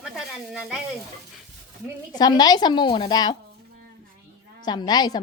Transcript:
มาท่านนั้นได้เลย มีแต่ ส่ำได้ส่ำหมู่น่ะดาว ส่ำได้ส่ำ